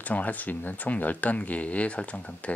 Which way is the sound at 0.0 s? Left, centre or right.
Left.